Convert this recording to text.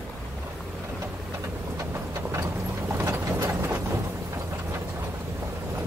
(no speech)